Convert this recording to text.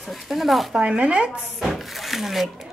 So it's been about 5 minutes. I'm gonna make